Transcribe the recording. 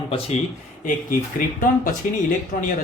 પછી એ ક્રિપ્ટોન પછીની ઇલેક્ટ્રોનીય.